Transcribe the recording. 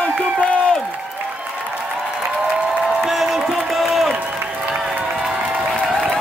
Compound! Stand on compound!